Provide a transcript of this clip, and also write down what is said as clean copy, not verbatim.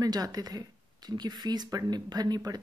में जाते थे, जिनकी फीस भरनी पड़ती।